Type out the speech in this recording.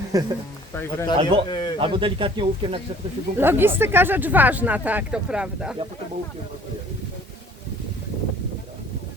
Albo delikatnie ołówkiem napisać, potem się gumką. Logistyka rzecz ważna, tak, to prawda. Ja potem ołówkiem notuję.